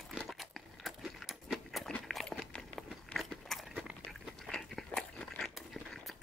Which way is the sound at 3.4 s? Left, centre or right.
Centre.